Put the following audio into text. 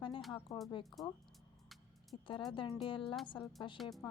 ಹಾಕ್ಕೊಳ್ಬೇಕು. ಈ ಥರ ದಂಡಿಯೆಲ್ಲ ಸ್ವಲ್ಪ ಶೇಪ್.